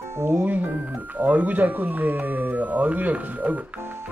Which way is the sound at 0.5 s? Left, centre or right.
Right.